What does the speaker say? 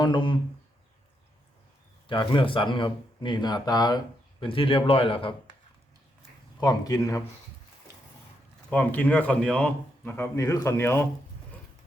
นม จากเนื้อสันครับ นี่หน้าตาเป็นที่เรียบร้อยแล้วครับ พร้อมกินครับ พร้อมกินก็ข้าวเหนียวนะครับ นี่คือข้าวเหนียว